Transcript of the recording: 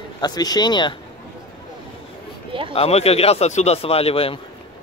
Освещение. А мы как раз отсюда сваливаем.